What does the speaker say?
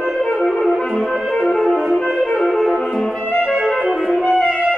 (no speech)